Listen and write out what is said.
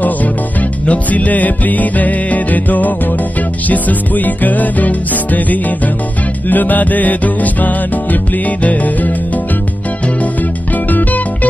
Nopțile pline de dor și să spui că nu-ți de vină, lumea de dușmani e plină.